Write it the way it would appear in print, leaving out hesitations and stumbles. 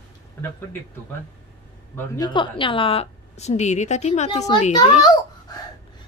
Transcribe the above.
Kedap-kedip tuh kan. Baru nyala Ini kok lagi. Nyala sendiri, tadi mati sendiri. Tahu.